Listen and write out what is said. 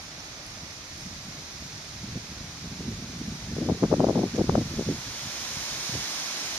(no speech)